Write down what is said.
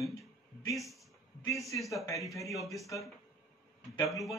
This is the periphery of this curve. W1,